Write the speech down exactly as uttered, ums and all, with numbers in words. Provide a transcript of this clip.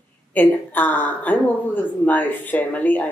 And uh, I moved with my family. I